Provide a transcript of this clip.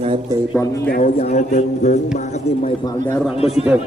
เตะบอลยาวๆบงหงมาครับนี่ไม่ผ่านแดนรังเบอร์16